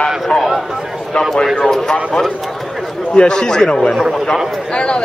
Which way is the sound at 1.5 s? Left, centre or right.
Centre.